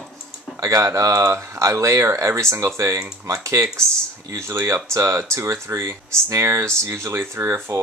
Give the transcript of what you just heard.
I layer every single thing. My kicks, usually up to 2 or 3. Snares, usually 3 or 4.